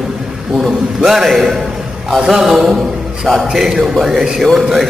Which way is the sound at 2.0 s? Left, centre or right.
Centre.